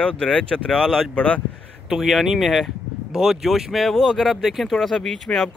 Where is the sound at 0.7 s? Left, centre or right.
Centre.